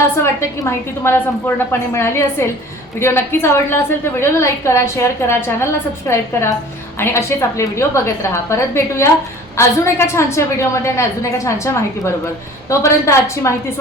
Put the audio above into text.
असं वाटतं की माहिती तुम्हाला संपूर्णपणे मिळाली असेल. व्हिडिओ नक्कीच आवडला असेल तर व्हिडिओला लाईक करा, शेअर करा, चॅनलला सबस्क्राईब करा आणि असेच आपले व्हिडिओ बघत राहा. परत भेटूया अजून एका छानशा व्हिडिओमध्ये आणि अजून एका छानशा माहितीबरोबर. तोपर्यंत आजची माहिती.